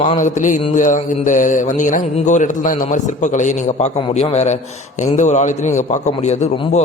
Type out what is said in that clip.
மாநகரத்திலே இந்த வந்தீங்கன்னா இங்கே ஒரு இடத்துல தான் இந்த மாதிரி சிற்பக்கலையை நீங்கள் பார்க்க முடியும். வேறு எந்த ஒரு ஆலயத்திலையும் நீங்கள் பார்க்க முடியாது. ரொம்ப